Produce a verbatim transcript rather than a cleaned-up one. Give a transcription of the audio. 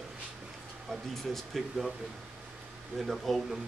Our defense picked up and we ended up holding them.